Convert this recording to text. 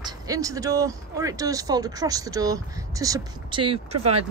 Into the door, or it does fold across the door to provide